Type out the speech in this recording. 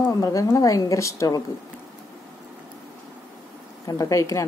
മൃഗങ്ങളെ ഭയങ്കര ഇഷ്ടം അവൾക്ക്. കണ്ടോ കഴിക്കണ.